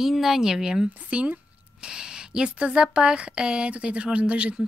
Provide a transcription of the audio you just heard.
Ina, nie wiem, Sin. Jest to zapach, tutaj też można dojrzeć.